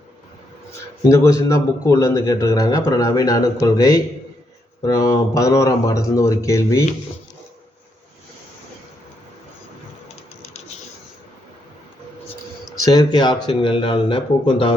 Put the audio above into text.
இந்த கொஸ்டின் தான் புக்கு உள்ளேருந்து கேட்டிருக்கிறாங்க. அப்புறம் நவீன அணுக்கொள்கை, அப்புறம் 11ஆம் பாடத்துலேருந்து ஒரு கேள்வி. செயற்கை ஆக்சிஜன் என்றால் என்ன? பூக்கும் தாவர.